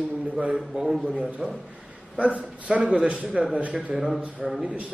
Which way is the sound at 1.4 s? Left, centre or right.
Right.